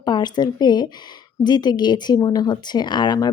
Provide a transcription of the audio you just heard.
Parcel পেয়ে জিতে গিয়েছি মনে হচ্ছে। আর আমার।